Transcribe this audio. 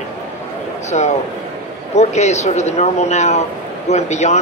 So 4K is sort of the normal now. Going beyond